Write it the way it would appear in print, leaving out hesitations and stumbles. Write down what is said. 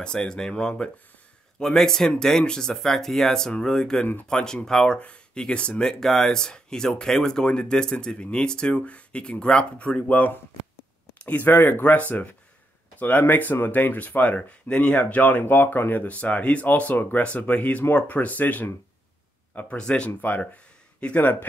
I say his name wrong, but what makes him dangerous is the fact he has some really good punching power. He can submit guys. He's okay with going the distance if he needs to. He can grapple pretty well. He's very aggressive, so that makes him a dangerous fighter. And then you have Johnny Walker on the other side. He's also aggressive, but he's more precision, a precision fighter. He's going to